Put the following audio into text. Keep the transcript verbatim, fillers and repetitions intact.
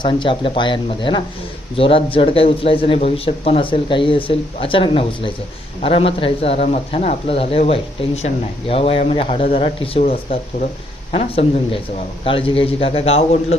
नसांच्या आपल्या पायांमध्ये आहे ना. जोरात जड काही उचलायचं नाही, भविष्यात पण असेल काही असेल, अचानक नाही उचलायचं, आरामात राहायचं, आरामात है ना. आपलं झालं वय, टेन्शन नाही. या वयामध्ये हाडं जरा ठिसूळ असतात थोडं, है ना, समजून घ्यायचं बाबा, काळजी घ्यायची. काका, गाव कोणतं?